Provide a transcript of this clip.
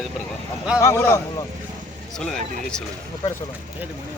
சொல்லுங்க, எப்படி நிகழ்ச்சி சொல்லுங்க. உங்கள் பேரை சொல்லுங்கள்.